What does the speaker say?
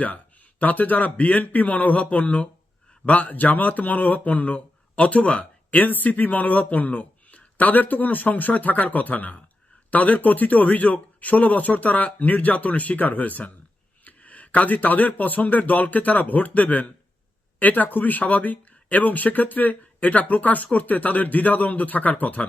তাতে যারা বিএনপি মনোভাবাপন্ন বা জামাত মনোভাবাপন্ন অথবা এনসিপি মনোভাবাপন্ন, তাদের তো কোনো সংশয় থাকার কথা না। তাদের কথিত অভিযোগ 16 বছর তারা নির্যাতনের শিকার হয়েছেন। কাজেই তাদের পছন্দের দলকে তারা ভোট দেবেন, এটা খুবই স্বাভাবিক এবং সেক্ষেত্রে এটা প্রকাশ করতে তাদের দ্বিধাদ্বন্দ্ব থাকার কথা।